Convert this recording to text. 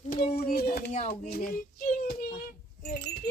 पूरी धनिया उगी है।